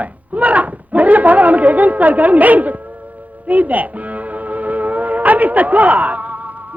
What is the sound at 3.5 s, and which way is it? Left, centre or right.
Music, right.